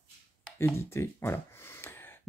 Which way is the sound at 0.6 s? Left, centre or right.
Left.